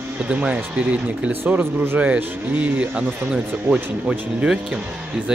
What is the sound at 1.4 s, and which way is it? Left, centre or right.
Speech, right.